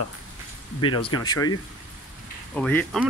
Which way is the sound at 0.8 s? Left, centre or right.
Left.